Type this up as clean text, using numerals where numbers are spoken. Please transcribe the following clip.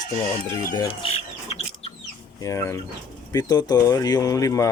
Ito mga breeder. Yan. Pito to, yung lima.